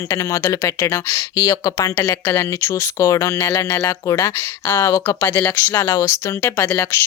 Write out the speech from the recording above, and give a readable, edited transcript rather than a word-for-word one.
పంటని మొదలు పెట్టడం, ఈ యొక్క పంట లెక్కలన్నీ చూసుకోవడం, నెల నెల కూడా ఒక 10 లక్షలు అలా వస్తుంటే 10 లక్షలు.